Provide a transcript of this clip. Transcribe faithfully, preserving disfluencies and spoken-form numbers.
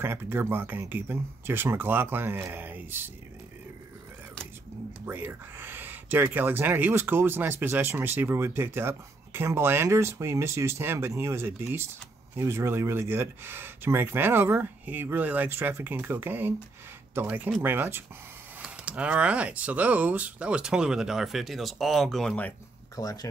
Crappy Gerbach I ain't keeping. Jason McLaughlin, yeah, he's, he's Raider. Derek Alexander, he was cool. He was a nice possession receiver we picked up. Kimball Anders, we misused him, but he was a beast. He was really, really good. Tamarick Vanover, he really likes trafficking cocaine. Don't like him very much. All right, so those, that was totally worth a dollar fifty. Those all go in my collection.